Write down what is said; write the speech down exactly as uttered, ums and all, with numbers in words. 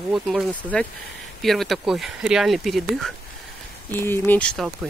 Вот, можно сказать, первый такой реальный передых и меньше толпы.